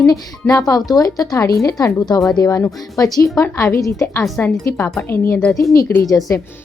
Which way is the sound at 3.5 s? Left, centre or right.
Left.